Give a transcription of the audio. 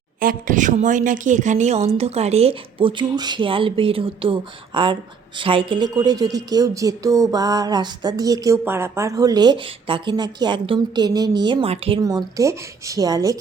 একটা সময় নাকি এখানে অন্ধকারে প্রচুর শেয়াল বের হতো, আর সাইকেলে করে যদি কেউ যেত বা রাস্তা দিয়ে কেউ পারাপার হলে তাকে নাকি একদম টেনে নিয়ে মাঠের মধ্যে শেয়ালে।